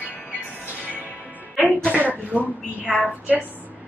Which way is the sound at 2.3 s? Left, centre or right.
Right.